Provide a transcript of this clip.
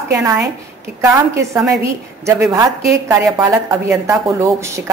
कहना है कि काम के समय भी जब विभाग के कार्यपालक अभियंता को लोग शिकायत।